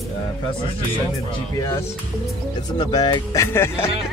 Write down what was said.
Preston's just sending the GPS. It's in the bag.